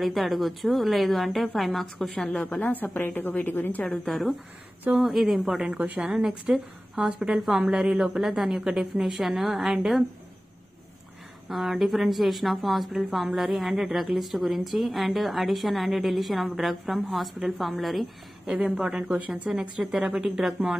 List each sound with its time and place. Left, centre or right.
0.0 s a woman's voice: centre
2.5 s a woman's voice: left
2.8 s a woman's voice: left
4.0 s a woman's voice: centre
5.6 s speech: right
6.0 s a woman's voice: centre
11.5 s a woman's voice: centre
18.5 s speech: right
20.1 s speech: centre